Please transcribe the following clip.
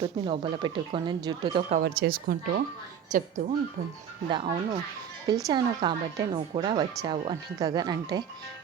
లోపల పెట్టుకొని జుట్టుతో కవర్ చేసుకుంటూ చెప్తూ ఉంటుంది. అవును, పిలిచాను కాబట్టే నువ్వు కూడా వచ్చావు అని గగన్ అంటే.